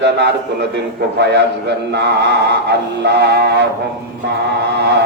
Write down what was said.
আর কোনোদিন কুফায় আসবেন না। আল্লাহুম্মা।